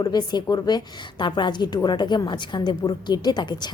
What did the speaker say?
করবে সে করবে। তারপর আজকে একটু কলাটাকে মাঝখান দিয়ে পুরো কেটে তাকে।